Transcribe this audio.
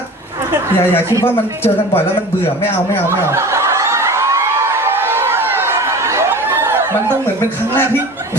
อย่าคิดว่ามันเจอกันบ่อยแล้วมันเบื่อไม่เอาไม่เอาไม่เอา มันต้องเหมือนเป็นครั้งแรกที่